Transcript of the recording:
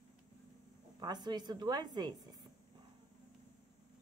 Faço isso duas vezes.